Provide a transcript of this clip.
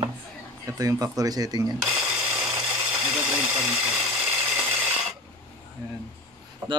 Ito yung factory setting niya. Nag-grind pa rin siya. Ayan.